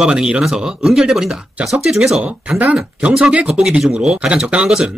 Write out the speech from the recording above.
반응이 일어나서 응결돼 버린다. 자, 석재 중에서 단단한 경석의 겉보기 비중으로 가장 적당한 것은?